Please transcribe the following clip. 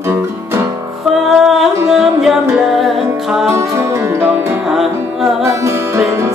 ฟ้างามยามแลงข้างทุ่งหนองหานเป็น